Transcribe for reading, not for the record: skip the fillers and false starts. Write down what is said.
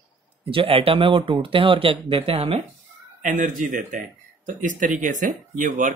जो एटम है वो टूटते हैं और क्या देते हैं हमें, एनर्जी देते हैं। तो इस तरीके से ये वर्क।